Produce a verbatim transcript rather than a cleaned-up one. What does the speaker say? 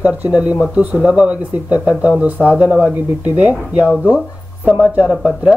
ಖರ್ಚಿನಲ್ಲಿ ಮತ್ತು ಸುಲಭವಾಗಿ ಸಿಗ್ತಕ್ಕಂಥ ಒಂದು ಸಾಧನವಾಗಿ ಬಿಟ್ಟಿದೆ. ಯಾವುದು? ಸಮಾಚಾರ ಪತ್ರ.